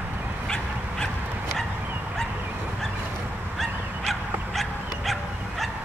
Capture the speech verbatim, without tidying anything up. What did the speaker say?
(no speech)